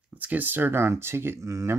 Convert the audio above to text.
Let's get started on ticket number